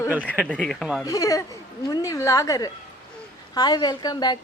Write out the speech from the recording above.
ಕಲ್ತ್ಕೊಂಡೆ ಈಗ ಮಾಡು. ಮುಂದಿನ vlogger. Hi, welcome back.